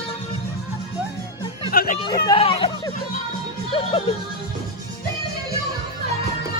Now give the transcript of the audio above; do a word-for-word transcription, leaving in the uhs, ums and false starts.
Ang nag-iisa!